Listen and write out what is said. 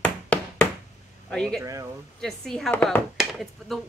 Oh, you get drown. Just see how the